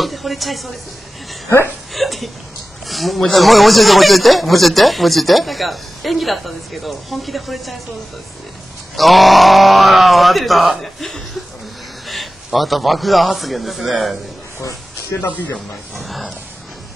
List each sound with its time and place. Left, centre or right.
0.0 s speech: centre
2.0 s speech: centre
8.9 s a man's voice: centre
15.1 s speech: left
16.0 s speech: centre